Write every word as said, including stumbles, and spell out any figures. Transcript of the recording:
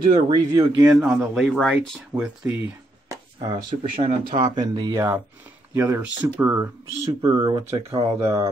Do a review again on the Layrite with the uh, Super Shine on top and the uh, the other super, super, what's it called? Uh,